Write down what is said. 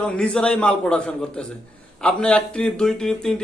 এবং নিজেরাই মাল প্রোডাকশন করতেছে। আপনি এক ট্রিপ, দুই ট্রিপ, তিন।